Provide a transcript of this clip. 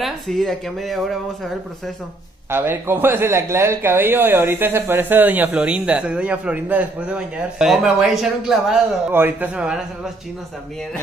Sí, de aquí a media hora vamos a ver el proceso. A ver cómo se le aclara el cabello y ahorita se parece a Doña Florinda. Soy Doña Florinda después de bañarse. O me voy a echar un clavado. Ahorita se me van a hacer los chinos también.